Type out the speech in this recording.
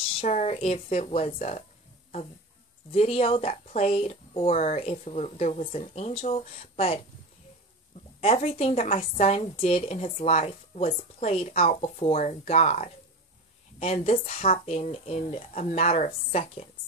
Sure if it was a video that played or if there was an angel, but everything that my son did in his life was played out before God. And this happened in a matter of seconds.